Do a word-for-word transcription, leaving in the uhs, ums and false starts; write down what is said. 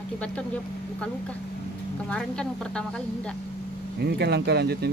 Akibatkan dia luka-luka. Kemarin kan pertama kali enggak. Ini kan langkah lanjutnya.